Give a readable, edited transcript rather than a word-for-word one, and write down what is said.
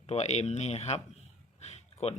ตัว M นี่ครับ กด